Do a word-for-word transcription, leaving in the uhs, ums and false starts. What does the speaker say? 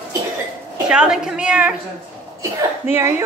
Sheldon, come here. Leah, are you